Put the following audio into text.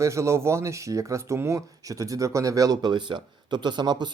Вижила у вогнищі якраз тому, що тоді дракони вилупилися. Тобто сама по